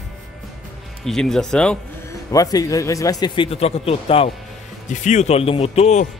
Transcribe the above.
Higienização. Vai ser feita a troca total de filtro, óleo do motor.